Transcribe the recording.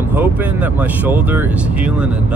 I'm hoping that my shoulder is healing enough.